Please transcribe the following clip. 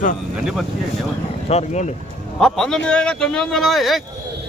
Sir ఇవ్వండి. 19,900.